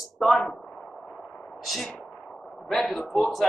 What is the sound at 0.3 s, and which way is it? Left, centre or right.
Speech, left.